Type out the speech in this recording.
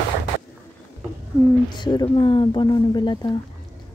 सुरुमा बनाउने बेला त।